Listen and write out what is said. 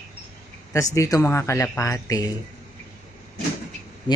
Tapos dito mga kalapate.